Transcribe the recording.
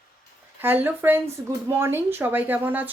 Hello friends, good morning. সবাই কেমন আছো?